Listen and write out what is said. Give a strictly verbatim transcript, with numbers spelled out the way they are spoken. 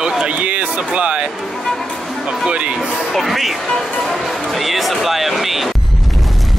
A year's supply of goodies. Of meat. A year's supply of meat.